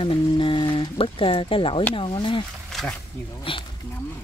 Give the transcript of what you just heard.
Mình bứt cái lõi non của nó ha. Rồi, nhiều đủ.